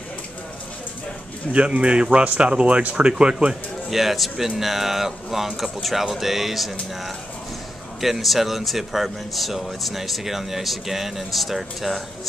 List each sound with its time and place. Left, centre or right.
1.5 s speech: right
3.9 s speech: centre